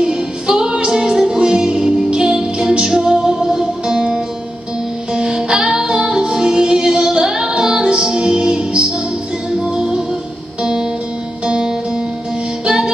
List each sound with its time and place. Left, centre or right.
0.0 s music: right